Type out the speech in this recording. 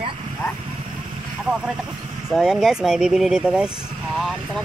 Ha? Ako rin ako. So ayan guys, may bibili dito guys. Ah, dito na.